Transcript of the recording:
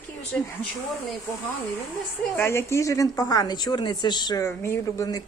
Такий вже чорний, поганий, він веселий. Та який же він поганий, чорний, це ж мій улюблений.